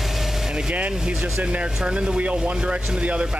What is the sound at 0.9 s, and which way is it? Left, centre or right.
Speech, centre.